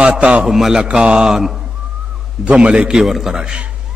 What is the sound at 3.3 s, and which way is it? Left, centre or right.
Speech, centre.